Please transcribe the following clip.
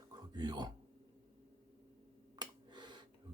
거기요.